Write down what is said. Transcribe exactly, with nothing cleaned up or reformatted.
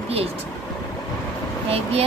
Heaviest, heaviest.